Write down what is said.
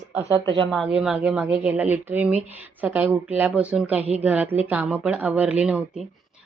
असा त्याच्या मागे मागे मागे गेला. लिटरली मी सकाळी उठल्यापासून काही घरातली कामं पण आवरली नव्हती.